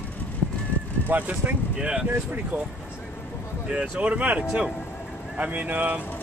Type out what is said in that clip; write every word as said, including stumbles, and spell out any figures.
What, this thing? Yeah. Yeah, it's pretty cool. Yeah, it's automatic too. I mean, um.